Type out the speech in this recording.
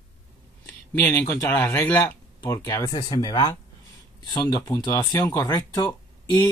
Bien, he encontrado la regla porque a veces se me va. Son dos puntos de acción, correcto. Y